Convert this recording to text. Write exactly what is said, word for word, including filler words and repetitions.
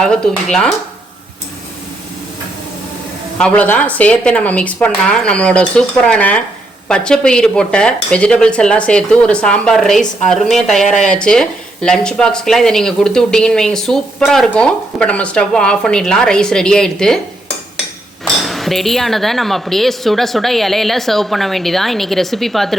தூவிக்கலாம். அவ்வளோதான். சேர்த்து நம்ம மிக்ஸ் பண்ணால் நம்மளோட சூப்பரான பச்சை பயிறு போட்ட வெஜிடபிள்ஸ் எல்லாம் சேர்த்து ஒரு சாம்பார் ரைஸ் அருமையாக தயாராயாச்சு. லஞ்ச் பாக்ஸ்க்கெலாம் இதை நீங்கள் கொடுத்து விட்டீங்கன்னு வைங்க, சூப்பராக இருக்கும். இப்போ நம்ம ஸ்டவ் ஆஃப் பண்ணிடலாம். ரைஸ் ரெடி ஆகிடுது. ரெடியானதை நம்ம அப்படியே சுட சுட இலையில சர்வ் பண்ண வேண்டியதான். இன்றைக்கி ரெசிபி பார்த்து.